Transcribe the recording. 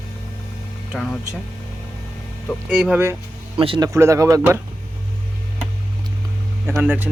Turn হচ্ছে। তো এইভাবে মেশিনটা খুলে দেখাবো একবার। এখানে দেখছেন।